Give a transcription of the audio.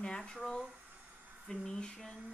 Natural Venetian.